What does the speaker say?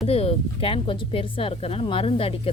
வந்து கேன் கொஞ்சம் பெருசாக இருக்கிறனால மருந்து அடிக்க.